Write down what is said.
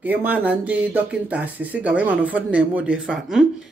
Ka ị maa na ndị dọkịta si gawa, ịma na ụfọdụ na-eme ụdị ife a.